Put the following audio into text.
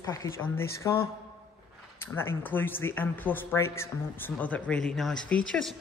Package on this car, and that includes the M Plus brakes amongst some other really nice features.